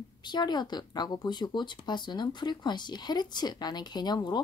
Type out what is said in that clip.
Period라고 보시고 주파수는 frequency, 헤르츠라는 개념으로.